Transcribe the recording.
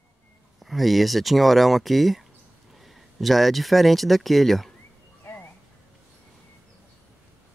Aí, esse tinhorão aqui já é diferente daquele, ó.